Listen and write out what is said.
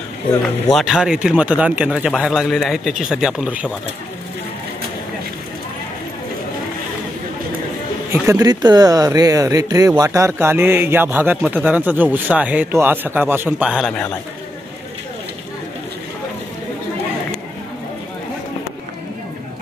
वाठार येथील मतदान केंद्राच्या बाहेर लागलेले आहेत, त्याची सध्या आपण दृश्य पाहत आहे. एकंदरीत रेठरे, वाठार, काले या भागात मतदारांचा जो उत्साह आहे तो आज सकाळपासून पाहायला मिळाला आहे.